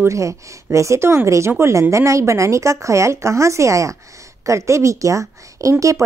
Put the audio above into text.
है। वैसे तो अंग्रेजों को लंदन आई बनाने का ख्याल कहाँ से आया? करते भी क्या, इनके।